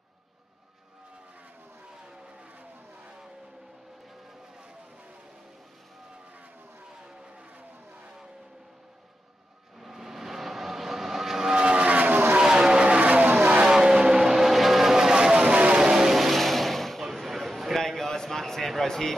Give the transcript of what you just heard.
G'day guys, Marcos Ambrose here.